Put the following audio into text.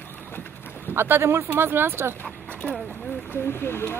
Atât de mult fumați dumneavoastră? Da, sunt.